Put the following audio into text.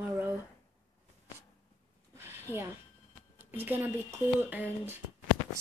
Yeah, it's gonna be cool and.